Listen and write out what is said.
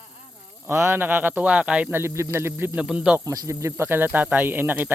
Ah, nakakatuwa kahit naliblib na liblib na bundok, mas liblib pa kala tatay, eh nakita.